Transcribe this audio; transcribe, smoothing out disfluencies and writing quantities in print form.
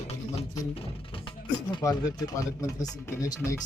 मंत्री, पालघरचे पालकमंत्री श्री दिनेश नाईक.